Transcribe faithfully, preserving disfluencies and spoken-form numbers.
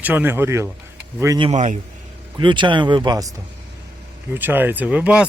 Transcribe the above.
Нічого не горіло. Винімаю. Включаємо Webasto. Включається Webasto.